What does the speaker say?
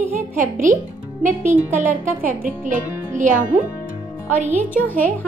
है फैब्रिक, मैं pink colour का फैब्रिक ले लिया हूँ और ये जो है।